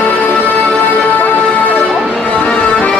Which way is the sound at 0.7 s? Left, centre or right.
Left.